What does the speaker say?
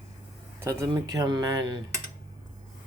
Tadı mükemmel.